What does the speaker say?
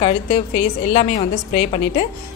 கழுத்து, ஃபேஸ் எல்லாமே வந்து ஸ்ப்ரே பண்ணிவிட்டு.